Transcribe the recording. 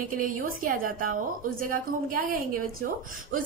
के लिए यूज किया जाता हो, उस जगह को हम क्या कहेंगे बच्चों? उस